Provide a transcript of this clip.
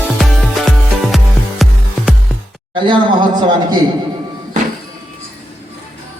కళ్యాణ మహోత్సవానికి.